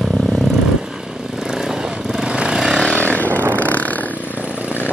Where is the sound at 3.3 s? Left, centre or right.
Right.